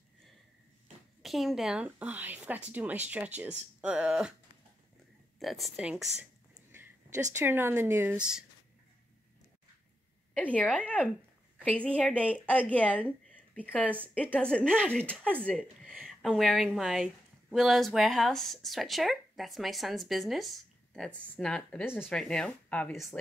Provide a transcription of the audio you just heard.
Came down. Oh, I forgot to do my stretches. Ugh. That stinks. Just turned on the news. And here I am. Crazy hair day again, because it doesn't matter, does it? I'm wearing my Willow's Warehouse sweatshirt. That's my son's business. That's not a business right now, obviously.